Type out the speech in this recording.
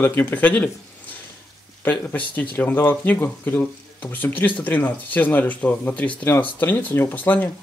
Когда к нему приходили посетители, он давал книгу, говорил, допустим, 313. Все знали, что на 313 страниц у него послание.